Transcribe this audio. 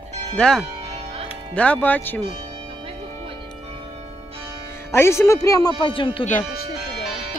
Да. Да, бачимо. А если мы прямо пойдем туда? Пошли туда.